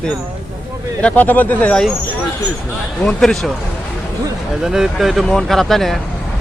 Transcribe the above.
এটা কত বলতেছে ভাই? 2900। এই জন্য একটু মন খারাপ, তাই না?